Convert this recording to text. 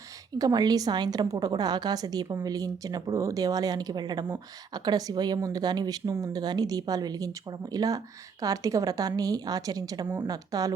ఇంకా మళ్ళీ సాయంత్రం పూట కూడా ఆకాశ దీపం వెలిగించినప్పుడు దేవాలయానికి వెళ్ళడము, అక్కడ శివయ్య ముందు కానీ విష్ణువు ముందు కానీ దీపాలు వెలిగించుకోవడము, ఇలా కార్తీక వ్రతాన్ని ఆచరించడము, నక్తాలు.